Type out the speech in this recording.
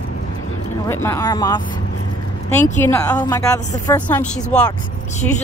I'm gonna rip my arm off. Thank you. No, oh my God, this is the first time she's walked. She usually